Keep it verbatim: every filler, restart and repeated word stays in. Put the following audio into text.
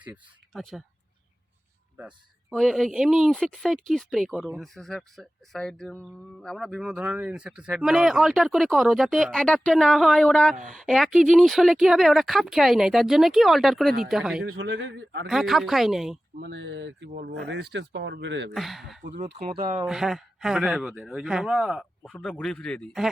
Thrips. আচ্ছা। ব্যাস। ওই ওই এমনি ইনসেকটিসাইড কি স্প্রে করো? ইনসেকটিসাইড আমরা বিভিন্ন ধরনের ইনসেকটিসাইড মানে অল্টার করে করো যাতে হ্যাঁ। অ্যাডাপ্ট না হয় ওরা। একই জিনিস হলে কি হবে, ওরা খাপ খায় নাই, তার জন্য কি অল্টার করে দিতে হয়। জিনিস হলে কি আর কি হ্যাঁ, খাপ খায় নাই। মানে কি বলবো, রেজিস্ট্যান্স পাওয়ার বেড়ে যাবে, প্রতিরোধ ক্ষমতা হ্যাঁ হ্যাঁ হ্যাঁ বেড়ে যাবে ওদের, ওই জন্য হ্যাঁ। আমরা ওষুধটা ঘুরিয়ে ফিরিয়ে দিই। হ্যাঁ।